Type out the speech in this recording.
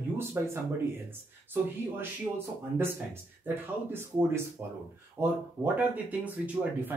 Used by somebody else. So he or she also understands that how this code is followed or what are the things which you are defining.